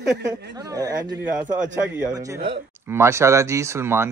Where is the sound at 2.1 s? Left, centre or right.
Centre.